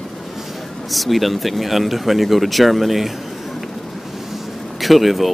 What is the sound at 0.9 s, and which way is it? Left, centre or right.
Speech, centre.